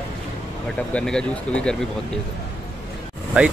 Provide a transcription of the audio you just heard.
But अब गन्ने का जूस क्योंकि गर्मी बहुत तेज़ है। भाई।